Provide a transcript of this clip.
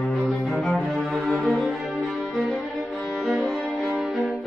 (no speech)